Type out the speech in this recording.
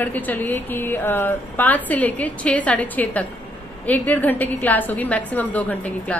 के चलिए कि 5 से लेके 6, 6:30 तक 1-1.5 घंटे की क्लास होगी, मैक्सिमम 2 घंटे की क्लास।